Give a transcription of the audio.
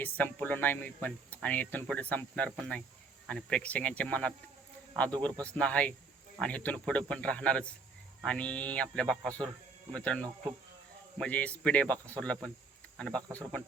संपलो नाही मी पण आणि इथून पुढे संपणार पण नाही. आणि प्रेक्षकांच्या मनात अगोदरपासून आहे आणि इथून पुढे पण राहणारच. आणि आपल्या बकासूर मित्रांनो, खूप म्हणजे स्पीड आहे बकासूरला पण आणि बकासूर पण.